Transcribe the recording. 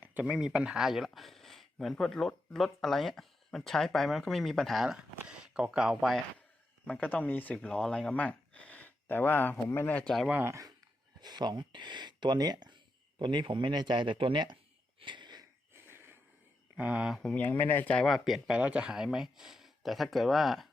จะไม่มีปัญหาอยู่แล้ว เหมือนพวกรถอะไรเงี้ยมันใช้ไปมันก็ไม่มีปัญหาละ เก่าๆไป มันก็ต้องมีสึกหรออะไรกันบ้าง แต่ว่าผมไม่แน่ใจว่า สองตัวนี้ผมไม่แน่ใจแต่ตัวเนี้ย ผมยังไม่แน่ใจว่าเปลี่ยนไปแล้วจะหายไหมแต่ถ้าเกิดว่า